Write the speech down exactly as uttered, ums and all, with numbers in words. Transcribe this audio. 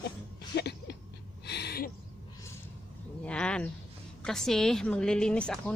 Yan. Kasi maglilinis ako.